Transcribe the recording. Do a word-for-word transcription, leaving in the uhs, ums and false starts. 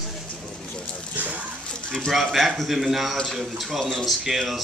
He brought back with him a knowledge of the twelve-note scales.